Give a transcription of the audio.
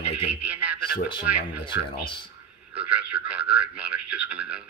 We can switch among the channels. Professor Carter admonished his.